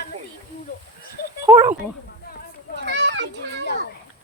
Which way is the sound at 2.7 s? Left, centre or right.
Right.